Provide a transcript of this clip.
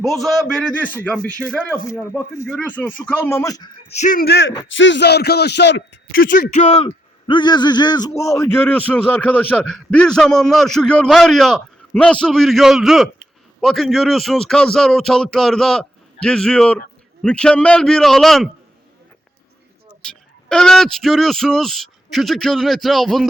Boza Belediyesi. Yani bir şeyler yapın yani. Bakın görüyorsunuz su kalmamış. Şimdi siz de arkadaşlar Küçük Göl'ü gezeceğiz. Vallahi görüyorsunuz arkadaşlar. Bir zamanlar şu göl var ya, nasıl bir göldü. Bakın görüyorsunuz kazlar ortalıklarda geziyor. Mükemmel bir alan. Evet, görüyorsunuz Küçük Göl'ün etrafında.